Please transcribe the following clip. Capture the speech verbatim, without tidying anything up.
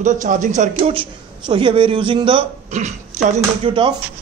The charging circuits. So here we are using the charging circuit of.